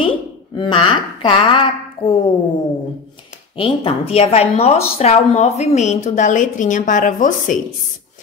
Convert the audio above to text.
Macaco. Então, tia vai mostrar o movimento da letrinha para vocês.